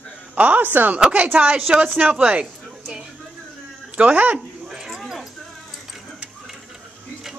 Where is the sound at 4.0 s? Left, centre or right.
Right.